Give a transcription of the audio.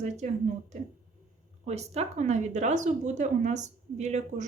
Затягнути. Ось так вона відразу буде у нас біля кожуху.